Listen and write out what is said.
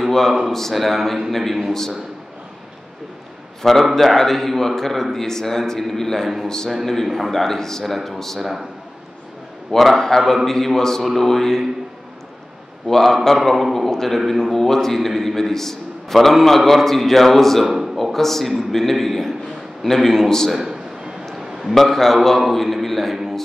Waa uu salaamay Nebi Muuse. Faradda calayhi, waa ka radiyey salaantii Nebiyullaahi Muuse Nebi Maxamed calayhi salaatu wasalaam. Waraxaba bihi, waa soo dhoweeyey. Wa aqara, wuxuu u qiray binubuwatihi, nebinimadiisa. Falamaa goortii jaawazahu, oo kasii gudbay nebiga Nebi Muuse, bakaa, waa ooyey Nebiyullaahi Muuse.